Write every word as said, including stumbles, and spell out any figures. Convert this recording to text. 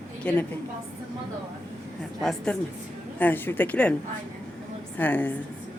Gene bir. Bastırma da var. Ha, bastırma. Ha, şuradakiler mi? Aynen. Onları biz He. kesiyoruz.